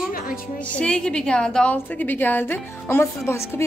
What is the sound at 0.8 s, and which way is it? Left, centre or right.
Speech, centre.